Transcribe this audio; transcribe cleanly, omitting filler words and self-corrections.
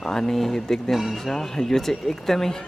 अनि देख्दै हुनुहुन्छ, यो चाहिँ एकदमै।